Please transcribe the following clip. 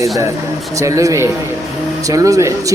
ಚಲುವೆ ಚಲುವೆ.